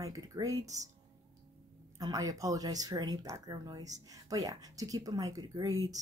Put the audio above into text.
My good grades. I apologize for any background noise, but yeah, to keep up my good grades.